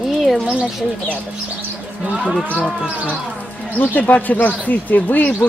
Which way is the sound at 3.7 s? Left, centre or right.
Left.